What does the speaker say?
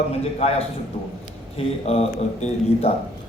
म्हणजे काय असू शकतो हे ते लिहितात.